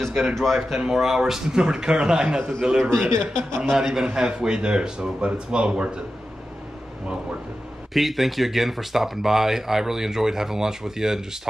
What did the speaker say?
Just got to drive 10 more hours to North Carolina to deliver it. I'm not even halfway there, so, but it's well worth it. Well worth it. Pete, thank you again for stopping by. I really enjoyed having lunch with you and just